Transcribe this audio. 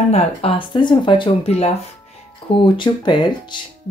Canal. Astăzi îmi face un pilaf cu ciuperci.